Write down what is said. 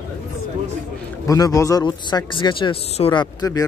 Buni bozor 38 gacha so'rabdi.